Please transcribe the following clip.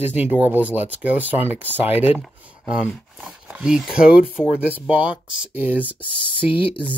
Disney Doorables Let's Go, so I'm excited. The code for this box is CZ.